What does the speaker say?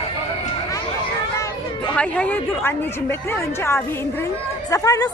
Hayır hayır, dur anneciğim, bekle, önce abiyi indirelim. Zafer nasıl?